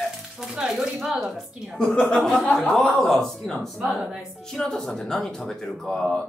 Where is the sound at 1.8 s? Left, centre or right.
Centre.